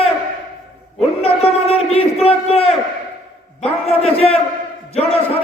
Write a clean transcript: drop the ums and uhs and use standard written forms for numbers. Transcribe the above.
উন্নত মানের বীজ প্রয়োগ করে বাংলাদেশের জনসাধারণ।